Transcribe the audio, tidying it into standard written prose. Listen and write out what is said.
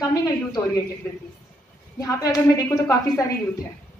Becoming a youth oriented business. यहाँ पे अगर मैं देखूँ तो काफ़ी सारे यूथ है।